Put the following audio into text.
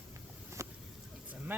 It's a